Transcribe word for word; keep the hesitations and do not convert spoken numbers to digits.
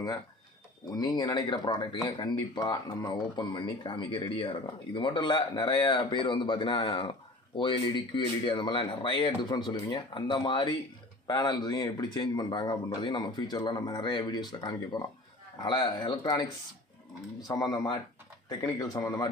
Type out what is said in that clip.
நீங்கள் நினைக்கிற ப்ராடக்ட்டையும் கண்டிப்பாக நம்ம ஓப்பன் பண்ணி காமிக்க ரெடியாக இருக்கும். இது மட்டும் இல்லை, நிறைய பேர் வந்து பார்த்தீங்கன்னா ஓஎல்இடி, கியூஎல்இடி அந்த மாதிரிலாம் நிறைய டிஃப்ரென்ஸ் சொல்லுவீங்க. அந்த மாதிரி பேனல்ஸையும் எப்படி சேஞ்ச் பண்ணுறாங்க அப்படின்றதையும் நம்ம ஃபியூச்சரில் நம்ம நிறைய வீடியோஸில் காமிக்க போகிறோம். அதனால் எலக்ட்ரானிக்ஸ் சம்மந்தமாக, டெக்னிக்கல் சம்மந்தமாக.